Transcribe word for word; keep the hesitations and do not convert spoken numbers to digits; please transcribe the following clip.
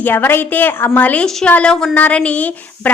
ఎవరైతే మలేషియాలో ఉన్నారని.